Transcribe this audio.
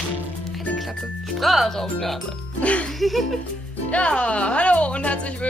Eine Klappe. Sprachaufnahme. Ja, hallo und herzlich willkommen.